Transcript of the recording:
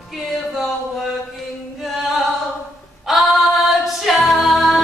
Give a working girl a chance.